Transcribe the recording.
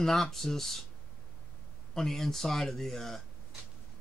Synopsis on the inside of the.